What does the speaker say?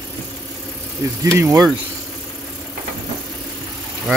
It's getting worse.